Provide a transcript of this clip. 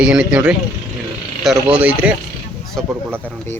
ಏನೈತಿ ನೋಡ್ರಿ, ಟರ್ಬೋದು ಐತ್ರಿ. ಸಪೋರ್ಟ್ ಕೊಡತ್ತಾರ ನೋಡ್ರಿ.